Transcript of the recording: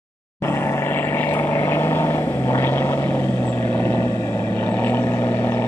(no speech)